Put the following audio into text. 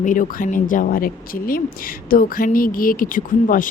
ওখানে যাওয়ার অ্যাকচুয়ালি। তো ওখানে গিয়ে কিছুক্ষণ বসা।